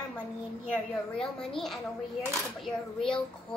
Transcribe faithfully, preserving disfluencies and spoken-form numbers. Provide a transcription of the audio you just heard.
Money in here, your real money, and over here you can put your real coins.